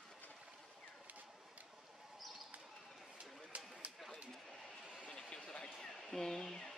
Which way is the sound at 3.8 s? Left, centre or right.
Right.